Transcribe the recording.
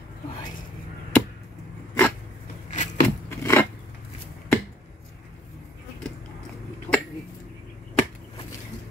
Ay.